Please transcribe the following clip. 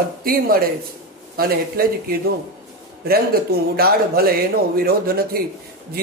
ભક્તિ મળે છે. અને એટલે જ કીધું, રંગ તું ઉડાડ ભલે, એનો વિરોધ નથી.